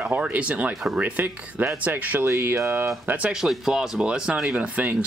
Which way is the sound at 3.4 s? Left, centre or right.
Centre.